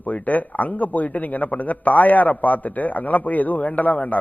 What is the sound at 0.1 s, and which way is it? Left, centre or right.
A man's voice, left.